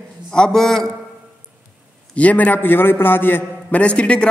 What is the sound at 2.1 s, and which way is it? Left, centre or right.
A man's voice, centre.